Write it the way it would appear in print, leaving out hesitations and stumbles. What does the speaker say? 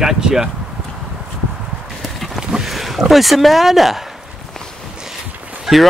Gotcha. What's the matter? You're